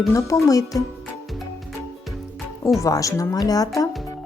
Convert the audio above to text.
Помити. Уважно, малята.